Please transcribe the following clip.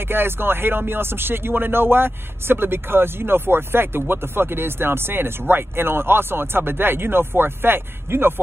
Ass gonna hate on me on some shit. You wanna know why? Simply because you know for a fact that what the fuck it is that I'm saying is right. And also on top of that, you know for a fact